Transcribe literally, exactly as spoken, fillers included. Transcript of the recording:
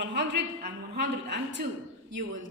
one hundred and one hundred and two. You will.